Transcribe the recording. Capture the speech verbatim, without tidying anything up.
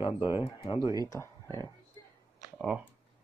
Adoro, adorei, tá? É. Ó.